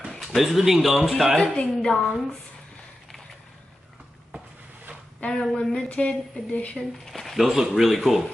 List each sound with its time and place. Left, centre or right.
0.1 s speech: centre
1.3 s a woman's voice: centre
5.2 s a woman's voice: centre
6.8 s speech: centre
7.3 s speech: centre